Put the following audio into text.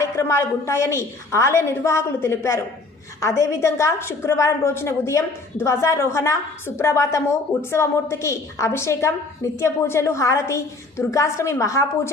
కార్యక్రమాలు ఉంటాయని ఆలయ నిర్వాహకులు తెలిపారు. అదేవిధంగా శుక్రవారం రోజున ఉదయం ధ్వజారోహణ, సుప్రభాతము, ఉత్సవమూర్తికి అభిషేకం, నిత్య పూజలు, హారతి, దుర్గాష్టమి మహాపూజ.